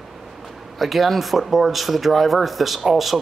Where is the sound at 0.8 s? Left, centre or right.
Centre.